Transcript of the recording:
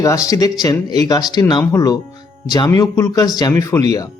গাছটি দেখছেন, এই গাছটির নাম হলো জামিওকুলকাস জ্যামিফোলিয়া।